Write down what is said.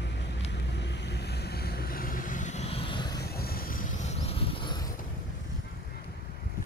(no speech)